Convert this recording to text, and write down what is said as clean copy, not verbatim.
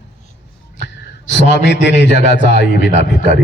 स्वामी तिन्ही जगाचा आई विना भिकारी.